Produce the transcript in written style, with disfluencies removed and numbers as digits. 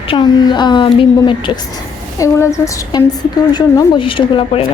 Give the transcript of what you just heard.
বিম্ব matrix. এগুলো just এমসিকিউর জন্য বৈশিষ্ট্যগুলো পড়ে।